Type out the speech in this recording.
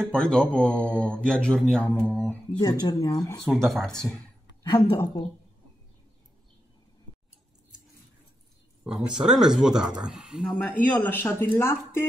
E poi dopo vi aggiorniamo. Vi aggiorniamo. Sul da farsi. A dopo. La mozzarella è svuotata. No, ma io ho lasciato il latte.